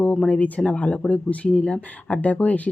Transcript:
মানে বিছানা ভালো করে গুছিয়ে নিলাম। আর দেখো এসি।